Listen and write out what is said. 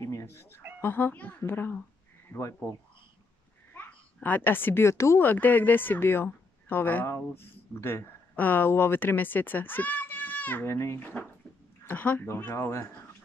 Mjeseca. Aha, bravo. 2,5. A si bio tu? A gde si bio ove? A gde? U ove 3 mjeseca? Si... Sloveniji. Aha. Domžale.